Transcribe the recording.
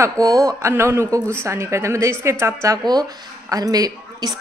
को और नोनू को गुस्सा नहीं करते, मतलब इसके चाचा को और मैं इस।